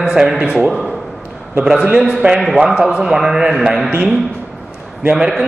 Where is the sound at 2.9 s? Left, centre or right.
Centre.